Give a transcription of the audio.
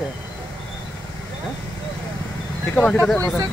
ᱦᱮᱸ? ᱴᱷᱤᱠᱟᱹ ᱵᱟᱝ ᱴᱷᱤᱠᱟᱹ ᱫᱟᱲᱮᱭᱟᱜ ᱠᱟᱱᱟ᱾